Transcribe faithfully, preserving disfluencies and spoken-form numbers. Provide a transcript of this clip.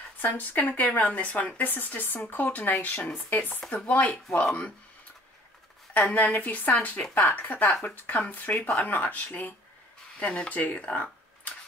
So I'm just going to go around this one. This is just some coordinations. It's the white one, and then if you sanded it back, that would come through, but I'm not actually going to do that.